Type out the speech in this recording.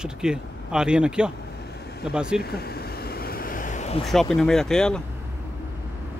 Aqui, a arena aqui, ó, da Basílica. Um shopping no meio da tela.